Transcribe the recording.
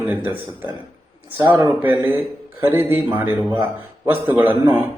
ನಿರ್ಧರಿಸುತ್ತಾನೆ. 1000 ರೂಪಾಯಿಯಲ್ಲಿ ಖರೀದಿ ಮಾಡಿರುವ ವಸ್ತುಗಳನ್ನು.